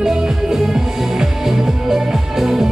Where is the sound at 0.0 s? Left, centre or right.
Centre.